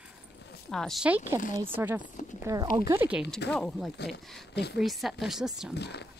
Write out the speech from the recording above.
shake, and they're all good again to go. Like they've reset their system.